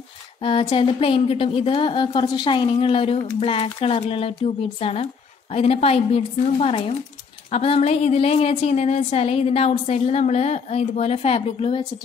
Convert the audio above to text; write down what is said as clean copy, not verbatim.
ചിലത് പ്ലെയിൻ കിട്ടും. ഇത് കുറച്ച് ഷൈനിങ് ഉള്ള ഒരു ബ്ലാക്ക് കളറിലുള്ള ട്യൂബ് ബീഡ്സ് ആണ്. ഇതിനെ പൈപ്പ് ബീഡ്സ് എന്നും പറയും. അപ്പോൾ നമ്മൾ ഇതിൽ എങ്ങനെയാണ് ചെയ്യുന്നതെന്ന് വെച്ചാൽ ഇതിന്റെ ഔട്ട് സൈഡിൽ നമ്മൾ ഇതുപോലെ ഫാബ്രിക് ഗ്ലൂ വെച്ചിട്ട്.